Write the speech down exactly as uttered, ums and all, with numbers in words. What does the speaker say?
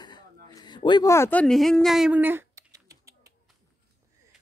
อุ้ยพ่อต้นนี้แห้งใหญ่มึงเนี่ย